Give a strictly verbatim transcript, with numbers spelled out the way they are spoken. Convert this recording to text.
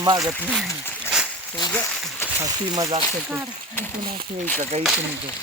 मागत नाही, उगा हसी मजाक करतो. इथून असं यायचं का इथून इथं?